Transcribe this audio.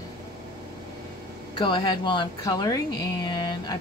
Go ahead while I'm coloring, and I